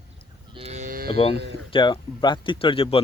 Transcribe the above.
এবং একটা ভ্রাতৃত্বের যে।